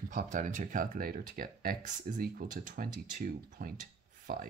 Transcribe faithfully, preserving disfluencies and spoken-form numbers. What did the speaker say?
You can pop that into your calculator to get x is equal to twenty-two point five.